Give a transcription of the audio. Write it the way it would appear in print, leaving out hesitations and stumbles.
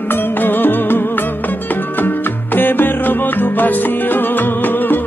Que me robó tu pasión.